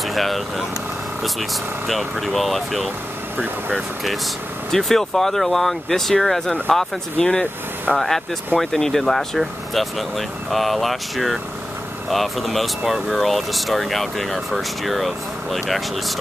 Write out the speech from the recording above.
We had, and this week's going pretty well. I feel pretty prepared for Case. Do you feel farther along this year as an offensive unit at this point than you did last year? Definitely. Last year, for the most part, we were all just starting out, getting our first year of like actually